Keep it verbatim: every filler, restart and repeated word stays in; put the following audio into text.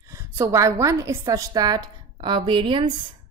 So y one is such that uh, variance